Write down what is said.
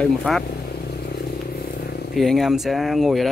Một phát thì anh em sẽ ngồi ở đây.